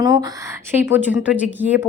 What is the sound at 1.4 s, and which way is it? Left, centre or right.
Speech, centre.